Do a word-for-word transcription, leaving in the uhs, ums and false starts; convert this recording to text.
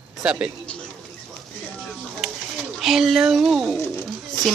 Stop it. Hello. See.